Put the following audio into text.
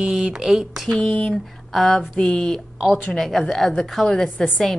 Need 18 of the alternate, of the color that's the same.